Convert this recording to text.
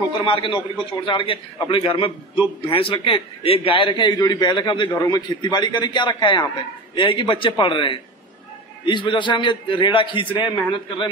ठोकर मार के नौकरी को छोड़ छाड़ के अपने घर में दो भैंस रखें, एक गाय रखें, एक जोड़ी बैल रखें, अपने घरों में खेती बाड़ी करें। क्या रखा है यहाँ पे? यह है कि बच्चे पढ़ रहे हैं, इस वजह से हम ये रेड़ा खींच रहे हैं, मेहनत कर रहे हैं।